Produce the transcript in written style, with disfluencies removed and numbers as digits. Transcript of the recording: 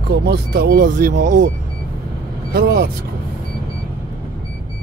Mosta ulazimo u Hrvatsku.